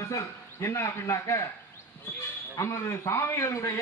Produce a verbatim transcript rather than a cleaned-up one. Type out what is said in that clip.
என்ன அப்படின்னாக்க, நமது சாமிகளுடைய.